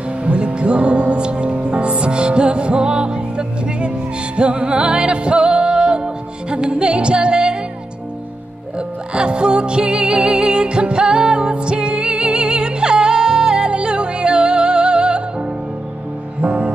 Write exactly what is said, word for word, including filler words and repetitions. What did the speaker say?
Well, it goes like this, the fourth, the fifth, the minor fall, and the major lift. The baffled king composed him, hallelujah.